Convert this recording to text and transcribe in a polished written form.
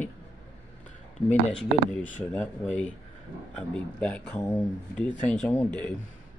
To me, that's good news, so that way I'll be back home, do the things I want to do.